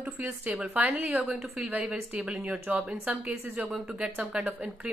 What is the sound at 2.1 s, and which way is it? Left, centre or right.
Speech, right.